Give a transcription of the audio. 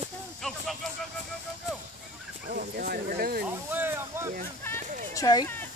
Go, go, go, go, go, go, go, go. Oh, I'm guessing we're done. Yeah. Trey.